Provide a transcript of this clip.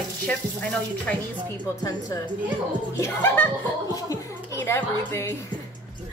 Chips. I know you Chinese people tend to eat everything.